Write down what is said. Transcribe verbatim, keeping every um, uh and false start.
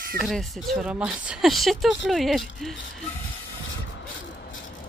Grese ce-au rămas. Și tu fluieri.